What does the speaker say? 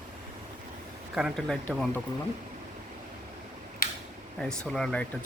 কারেন্টের লাইটটা বন্ধ করলাম, এই সোলার লাইটটা।